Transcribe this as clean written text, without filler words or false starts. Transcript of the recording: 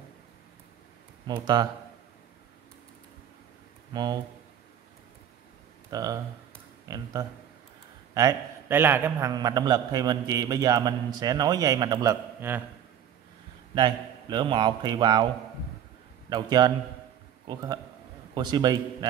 Motor, motor, enter. Đấy, đây là cái thằng mạch động lực, thì mình chỉ bây giờ mình sẽ nối dây mạch động lực nha. Đây, lửa 1 thì vào đầu trên của CB.